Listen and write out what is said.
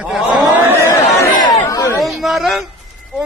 Onların.